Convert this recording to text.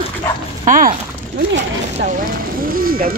Hả?